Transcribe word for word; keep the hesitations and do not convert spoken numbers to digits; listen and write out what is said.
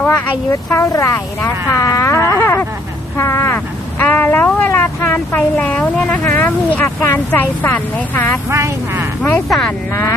ว่าอายุเท่าไหร่นะคะ ค่ะอ่าแล้วเวลาทานไปแล้วเนี่ยนะคะ มีอาการใจสั่นไหมคะ ไม่ค่ะ ไม่สั่นนะ